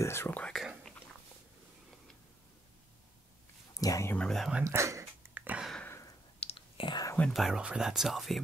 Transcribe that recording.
This real quick. Yeah, you remember that one? Yeah, I went viral for that selfie.